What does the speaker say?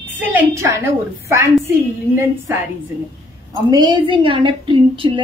எக்ஸலண்டான ஒரு fancy linen சாரீஸ்ங்க. அமேசிங்கான பிரிண்ட்ல.